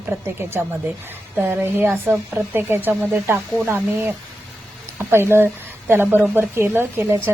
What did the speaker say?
प्रत्येक याच्यामध्ये. तर हे असं प्रत्येक याच्यामध्ये टाकून आम्ही पहिलं त्याला बरोबर केलं. केल्याच्या.